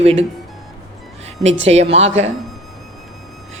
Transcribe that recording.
விடு. நிச்சயமாக.